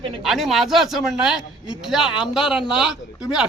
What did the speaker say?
आणि माझं असं म्हणणं आहे, इथल्या आमदारांना तुम्ही.